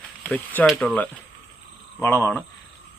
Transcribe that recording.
റിച്ചായിട്ടുള്ള വളമാണ്.